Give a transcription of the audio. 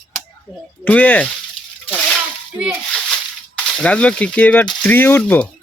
2 এ। রাজলক্ষ্মী কি এবার 3 উঠবো?